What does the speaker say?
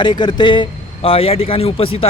कार्यकर्ते या ठिकाणी उपस्थित.